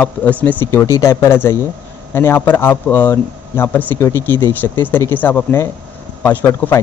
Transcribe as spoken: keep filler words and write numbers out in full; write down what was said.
आप इसमें security tab पर आ जाइए एंड यहाँ पर आप यहाँ पर सिक्योरिटी की देख सकते हैं। इस तरीके से आप अपने पासवर्ड को फाइंड।